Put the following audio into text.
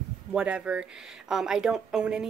whatever. I don't own any.